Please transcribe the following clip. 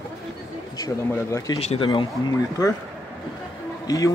Deixa eu dar uma olhada aqui. A gente tem também um monitor e um